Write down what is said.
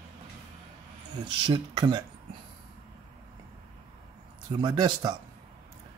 It should connect to my desktop.